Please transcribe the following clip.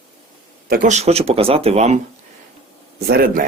Також хочу показати вам зарядне.